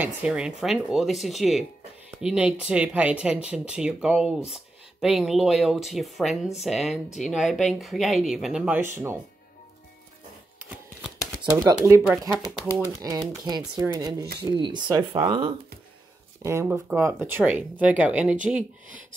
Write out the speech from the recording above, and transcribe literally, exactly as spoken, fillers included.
Cancerian friend, or this is you. You need to pay attention to your goals, being loyal to your friends, and, you know, being creative and emotional. So we've got Libra, Capricorn, and Cancerian energy so far. And we've got the tree, Virgo energy.